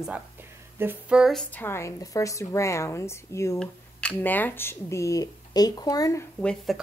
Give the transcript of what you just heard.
Up. The first time, the first round, you match the acorn with the